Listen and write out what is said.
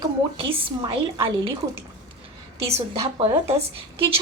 मोठी स्माईल आलेली होती. तीसुद्धा पळतच किचन.